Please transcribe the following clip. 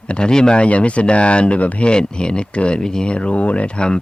อธิบายอย่างพิสดารโดยประเภทเหตุให้เกิดวิธีให้รู้และทำ